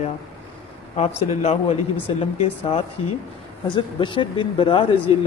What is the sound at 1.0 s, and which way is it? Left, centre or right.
A man's voice, left.